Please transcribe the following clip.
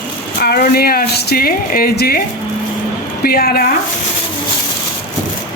আরও নিয়ে আসছি এই যে পেয়ারা।